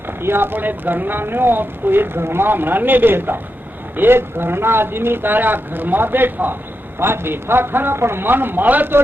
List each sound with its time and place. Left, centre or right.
0.2 s speech: right